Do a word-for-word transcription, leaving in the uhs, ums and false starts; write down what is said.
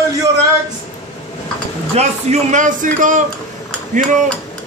Your eggs, just you mess it up, you know.